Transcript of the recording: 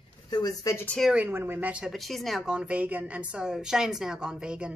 who was vegetarian when we met her, but she's now gone vegan, and so Shane's now gone vegan.